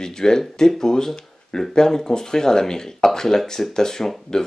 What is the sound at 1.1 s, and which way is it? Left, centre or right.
Speech, centre.